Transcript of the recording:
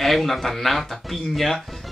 È una dannata pigna.